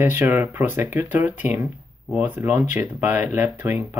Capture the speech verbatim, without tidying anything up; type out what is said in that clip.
Special Prosecutor team was launched by left-wing.